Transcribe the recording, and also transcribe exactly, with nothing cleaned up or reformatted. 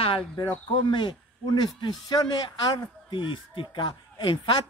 Albero come un'espressione artistica e infatti.